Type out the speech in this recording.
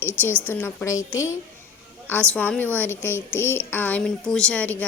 చేస్తున్నప్పుడైతే ఆ స్వామి వారికి అయితే, I mean పూజారి.